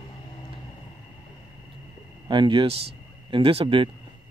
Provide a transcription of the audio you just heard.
And yes, in this update,